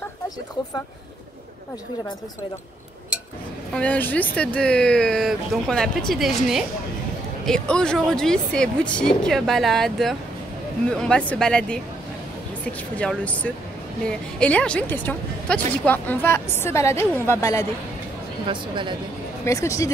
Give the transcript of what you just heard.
J'ai trop faim. Oh, j'ai cru que j'avais un truc sur les dents. On vient juste de... Donc on a petit déjeuner. Et aujourd'hui c'est boutique, balade. On va se balader. Je sais qu'il faut dire le se. Mais Eléa, j'ai une question. Toi tu dis quoi? On va se balader ou on va balader? On va se balader. Mais est-ce que tu dis